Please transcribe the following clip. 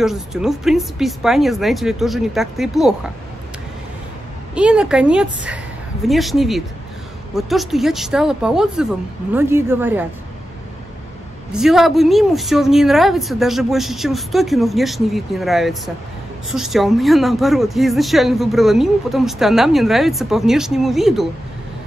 Ну, в принципе, Испания, знаете ли, тоже не так-то и плохо. И, наконец, внешний вид. Вот то, что я читала по отзывам, многие говорят. Взяла бы Миму, все в ней нравится, даже больше, чем в стоке, но внешний вид не нравится. Слушайте, а у меня наоборот. Я изначально выбрала Миму, потому что она мне нравится по внешнему виду.